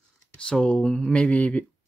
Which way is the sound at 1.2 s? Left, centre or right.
Left.